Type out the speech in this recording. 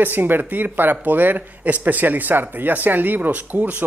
Invertir para poder especializarte, ya sean libros, cursos.